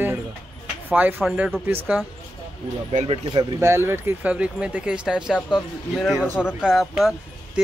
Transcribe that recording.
500 rupees का पूरा velvet के फैब्रिक, वेलवेट के फैब्रिक में देखिए इस टाइप से आपका मिरर वर्क हो रखा है आपका।